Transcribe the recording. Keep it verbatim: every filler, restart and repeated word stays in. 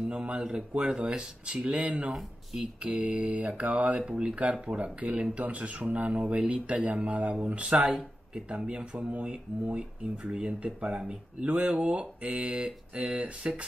No mal recuerdo, es chileno y que acababa de publicar por aquel entonces una novelita llamada Bonsai, que también fue muy muy influyente para mí. Luego, eh, eh, Sex.